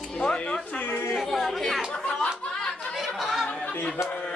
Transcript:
Happy birthday.